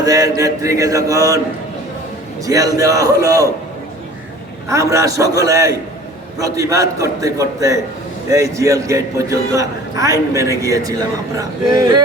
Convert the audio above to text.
আমাদের নেত্রীকে যখন জেল দেওয়া হলো, আমরা সকলেই প্রতিবাদ করতে করতে এই জেল গেট পর্যন্ত আইন মেনে গিয়েছিলাম আমরা।